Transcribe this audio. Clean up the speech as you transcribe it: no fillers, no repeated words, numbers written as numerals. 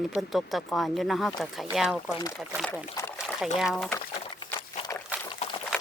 นี่เพิ่นตกตะกอนอยู่เนาะเฮาก็เขย่าก่อนจ้ะเพื่อนๆเขย่า